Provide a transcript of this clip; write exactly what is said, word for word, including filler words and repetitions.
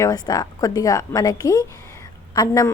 వ్యవస్థ కొద్దిగా మనకి అన్నం.